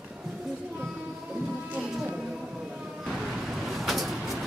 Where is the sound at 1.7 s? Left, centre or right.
Centre.